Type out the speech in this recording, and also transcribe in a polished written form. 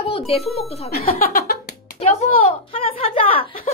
내 손목도 사고. 여보, 하나 사자.